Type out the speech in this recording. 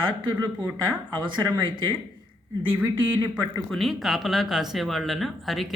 రాత్రుల పూట అవసరమైతే దివిటీని పట్టుకుని కాపలా కాసేవాళ్ళను.